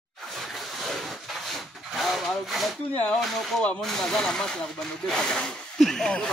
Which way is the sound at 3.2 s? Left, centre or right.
Centre.